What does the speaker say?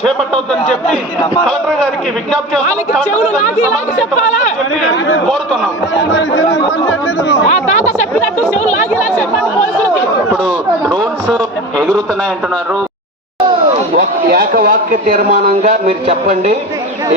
చేపట్టవద్దని చెప్పి కలెక్టర్ గారికి విజ్ఞప్తి వాళ్ళకి చెవులు లాగి లాగి చెప్పాలా? కోరుతున్నాం. మా తాత చెప్పినట్టు చెవులు లాగి లాగి చెప్పండి పోలీసులకి. ఇప్పుడు డ్రోన్స్ ఎగురుతున్నాయి అంటున్నారు. ఏకవాక్య తీర్మానంగా మీరు చెప్పండి.